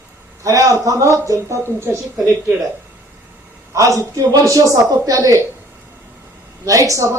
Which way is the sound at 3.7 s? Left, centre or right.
Right.